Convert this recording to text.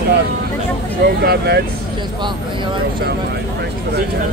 Well done, lads. Cheers, pal. Well done, mate. Thanks for that. Yeah.